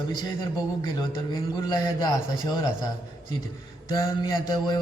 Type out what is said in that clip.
विषय जर बघूक गेलो तर वेंगुर्ला ह्या जा असा शहर असा सिटी, तर मी आता वय.